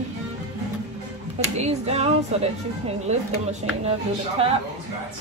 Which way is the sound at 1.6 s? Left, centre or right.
Centre.